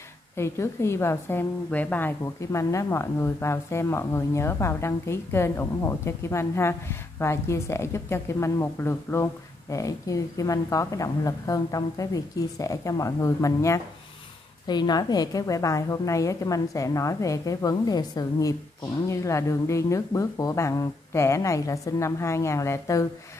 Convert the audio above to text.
Thì trước khi vào xem quẻ bài của Kim Anh á, mọi người vào xem, mọi người nhớ vào đăng ký kênh ủng hộ cho Kim Anh ha, và chia sẻ giúp cho Kim Anh một lượt luôn để Kim Anh có cái động lực hơn trong cái việc chia sẻ cho mọi người mình nha. Thì nói về cái quẻ bài hôm nay á, Kim Anh sẽ nói về cái vấn đề sự nghiệp cũng như là đường đi nước bước của bạn trẻ này là sinh năm 2004.